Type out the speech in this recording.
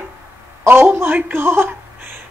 Oh my God.